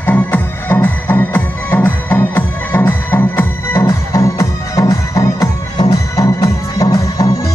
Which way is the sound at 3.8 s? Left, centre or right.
Left.